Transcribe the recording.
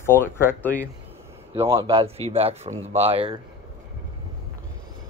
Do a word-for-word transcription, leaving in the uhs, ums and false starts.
Fold it correctly. You don't want bad feedback from the buyer.